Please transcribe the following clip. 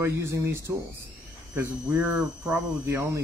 Using these tools, because we're probably the only